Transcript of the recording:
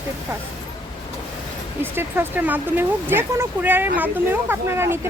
Stayed ফাস্টের মাধ্যমে হোক, যে কোনো কুরিয়ারের মাধ্যমে হোক আপনারা নিতে।